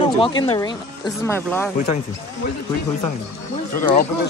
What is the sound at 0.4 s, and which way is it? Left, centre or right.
Speech, centre.